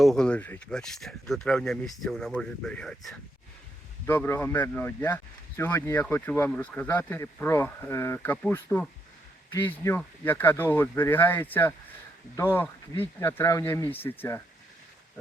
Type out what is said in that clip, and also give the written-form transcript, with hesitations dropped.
Довго лежить, бачите, до травня місяця вона може зберігатися. Доброго мирного дня! Сьогодні я хочу вам розказати про капусту пізню, яка довго зберігається до квітня-травня місяця.